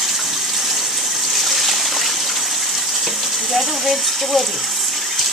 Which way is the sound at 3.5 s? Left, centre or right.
Centre.